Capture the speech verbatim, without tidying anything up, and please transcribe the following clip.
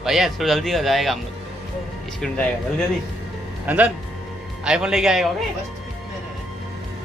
भैया थोड़ा जल्दी हो जाएगा, हम लोग स्क्रीन जाएगा जल्दी जल्दी। अंदर आईफोन लेके आएगा। ओके।